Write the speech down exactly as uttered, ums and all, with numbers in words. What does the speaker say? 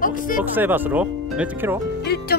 억새밭으로 몇 킬로? 일.